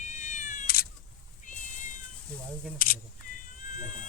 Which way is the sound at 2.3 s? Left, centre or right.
Centre.